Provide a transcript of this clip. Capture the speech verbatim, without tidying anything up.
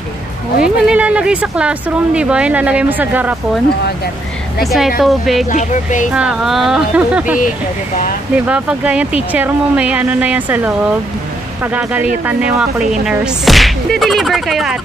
Oh, yun yung nilalagay sa classroom, di ba? Yung lalagay mo sa garapon. Oo, ganun. Tapos may tubig. Flower vase, Oo. Ano, tubig, o, di ba? Di ba? Pag yung teacher mo may ano na yan sa loob, pagagalitan na yung mga cleaners. Hindi deliver kayo, ate.